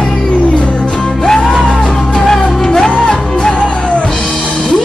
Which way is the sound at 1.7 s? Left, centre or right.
Left.